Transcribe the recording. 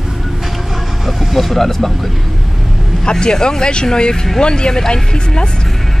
Mal gucken, was wir da alles machen können. Habt ihr irgendwelche neue Figuren, die ihr mit einfließen lasst?